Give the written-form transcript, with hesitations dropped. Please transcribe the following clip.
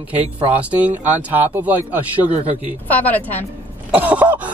Cake frosting on top of like a sugar cookie. 5 out of 10.